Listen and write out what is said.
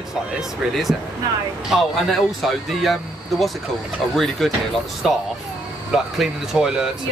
It's like this, really, is it? No. Oh, and then also the what's it called are really good here, like the staff, like cleaning the toilets.